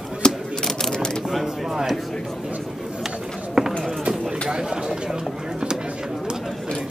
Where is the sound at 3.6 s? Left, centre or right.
Centre.